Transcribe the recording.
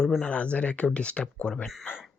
করবেন আর আজাইরা কেউ ডিস্টার্ব করবেন না।